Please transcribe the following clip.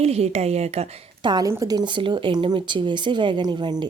Heat అయ్యాక తాలింపు దినుసులు, ఎండుమిర్చి వేసి వేగనివ్వండి.